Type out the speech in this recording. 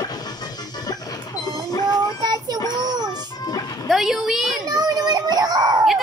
Oh no, that's a whoosh. No, you win! No. Get.